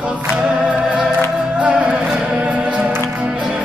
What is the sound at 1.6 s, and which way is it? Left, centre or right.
Music, right.